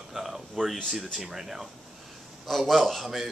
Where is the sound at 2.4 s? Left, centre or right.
Centre.